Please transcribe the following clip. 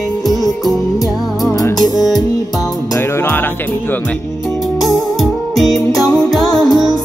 Đấy, đôi loa đang chạy bình thường này.